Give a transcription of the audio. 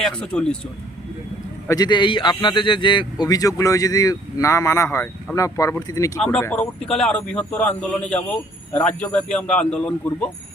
140 জন। আর যদি এই আপনাদের যে অভিযোগগুলো যদি না মানা হয়, আপনার পরবর্তী দিনে কি আমরা করবেন? পরবর্তীকালে আরও বৃহত্তর আন্দোলনে যাব, রাজ্যব্যাপী আমরা আন্দোলন করব।